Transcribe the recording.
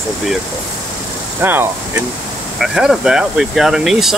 Vehicle. Now, ahead of that, we've got a Nissan.